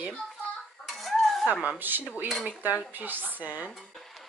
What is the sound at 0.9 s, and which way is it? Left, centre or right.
Dishes, centre.